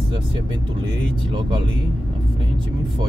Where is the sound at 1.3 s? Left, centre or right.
Right.